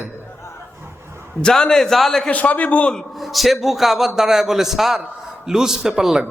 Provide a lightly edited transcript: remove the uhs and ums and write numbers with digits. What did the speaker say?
জানে যা লেখে সবই ভুল, সে বুক আবার দাঁড়ায় বলে, sir loose paper লাগবে।